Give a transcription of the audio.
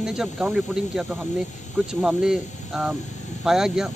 हमने जब ground reporting किया तो हमने कुछ मामले पाया गया।